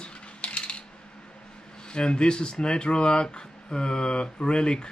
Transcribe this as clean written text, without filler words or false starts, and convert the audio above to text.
And this is Nitorlack Relic